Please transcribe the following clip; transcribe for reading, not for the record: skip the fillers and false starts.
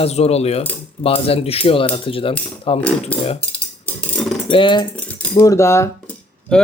Zor oluyor. Bazen düşüyorlar atıcıdan. Tam tutmuyor. Ve burada.